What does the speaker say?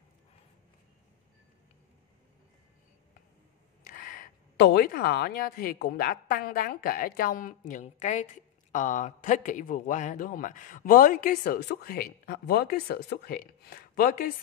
Tuổi thọ nha thì cũng đã tăng đáng kể trong những cái thế kỷ vừa qua, đúng không ạ? Với cái sự xuất hiện.